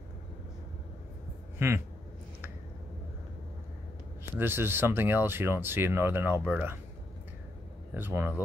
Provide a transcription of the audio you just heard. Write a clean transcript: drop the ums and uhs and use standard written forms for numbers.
So this is something else you don't see in northern Alberta. There's one of